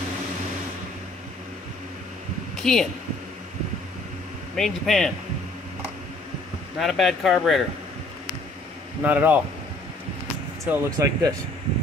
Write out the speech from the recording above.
Keihin. Made in Japan. Not a bad carburetor. Not at all. Until it looks like this.